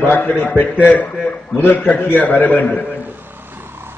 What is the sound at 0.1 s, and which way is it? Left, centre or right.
A man's voice, left.